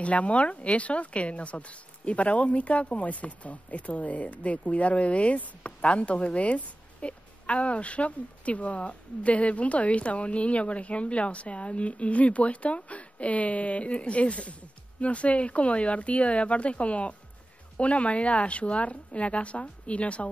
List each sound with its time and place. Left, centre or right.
0.0 s speech: left